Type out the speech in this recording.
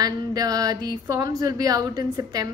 And the forms will be out in September.